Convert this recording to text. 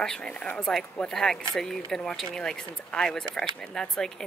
Freshman. And I was like, what the heck? So you've been watching me like since I was a freshman. That's like